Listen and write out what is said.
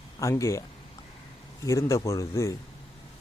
அங்கே இருந்தபொழுது.